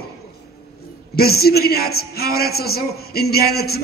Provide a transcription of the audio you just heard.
በዚህ ምክንያት ሐዋርያት ሰብስበው እንዲህ አይነት።